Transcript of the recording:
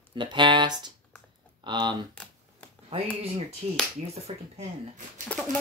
In the past. Why are you using your teeth? Use the freaking pen.